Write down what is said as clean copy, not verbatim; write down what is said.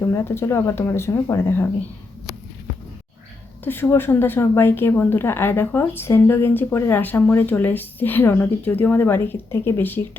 তোমরা। তো চলো আবার তোমাদের সঙ্গে পরে দেখা হবে। তো শুভ সন্ধ্যা সবাইকে বন্ধুরা। আর দেখো স্যান্ডো গেঞ্জি পরে রাসা মোড়ে চলে এসেছে রণদীপ, যদিও আমাদের বাড়ি থেকে বেশি একটা।